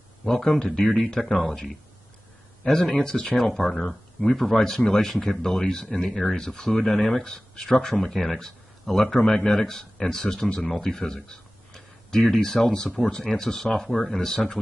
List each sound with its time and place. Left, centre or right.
0.2 s speech: centre